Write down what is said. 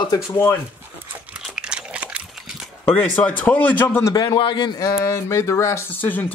Celtics won. Okay, so I totally jumped on the bandwagon and made the rash decision to